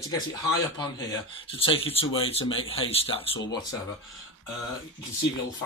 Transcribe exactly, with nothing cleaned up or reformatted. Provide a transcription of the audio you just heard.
To get it high up on here, to take it away to make haystacks or whatever. Uh, you can see the old